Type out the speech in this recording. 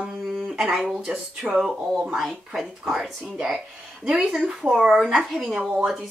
And I will just throw all of my credit cards in there. The reason for not having a wallet is